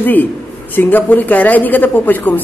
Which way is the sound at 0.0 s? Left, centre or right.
Left.